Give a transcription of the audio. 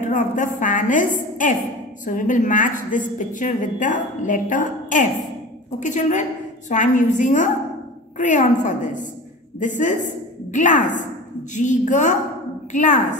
Of the fan is F. So we will match this picture with the letter F. Okay children. So I am using a crayon for this. This is glass. G, G, glass.